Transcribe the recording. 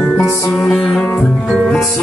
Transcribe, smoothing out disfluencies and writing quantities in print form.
It's a miracle. It's a